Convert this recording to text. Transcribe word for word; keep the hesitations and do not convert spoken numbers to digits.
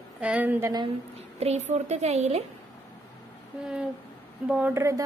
എന്താണ് three fourth കയ്യിൽ border.